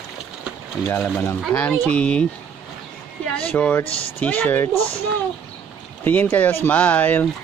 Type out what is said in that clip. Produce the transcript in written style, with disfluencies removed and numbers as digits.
Naglalaba ng panty, shorts, t-shirts. Tingin kayo, smile.